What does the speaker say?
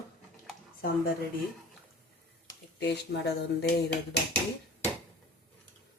Sambar ready. Taste ಮಾಡೋದೊಂದೇ ಇರೋದು ಬಾಕಿ.